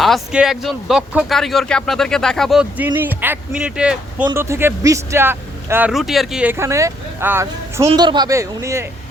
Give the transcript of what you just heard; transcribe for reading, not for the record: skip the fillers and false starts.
আজকে একজন দক্ষ কারিগরকে আপনাদেরকে দেখাবো, যিনি এক মিনিটে 15 থেকে 20টা রুটি আর কি এখানে সুন্দরভাবে উনি।